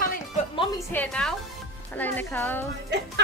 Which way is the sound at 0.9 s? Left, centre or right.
Centre.